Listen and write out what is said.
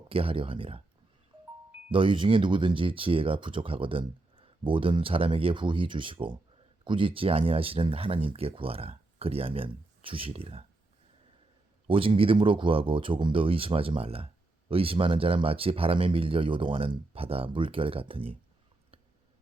없게 하려 함이라. 너희 중에 누구든지 지혜가 부족하거든 모든 사람에게 후히 주시고 꾸짖지 아니하시는 하나님께 구하라. 그리하면 주시리라. 오직 믿음으로 구하고 조금도 의심하지 말라. 의심하는 자는 마치 바람에 밀려 요동하는 바다 물결 같으니.